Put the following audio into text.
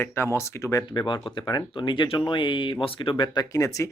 একটা mosquito bat ব্যবহার করতে পারেন। তো নিজের জন্য এই মসকিটো ব্যাটটা কিনেছি।